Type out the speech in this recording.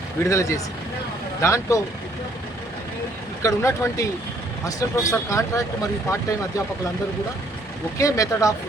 విడుదల చేసింది. దాంట్లో ఇక్కడ ఉన్నటువంటి assistant professor contract మరియు పార్ట్ టైం అధ్యాపకులందరూ కూడా ఒకే మెథడ్ ఆఫ్.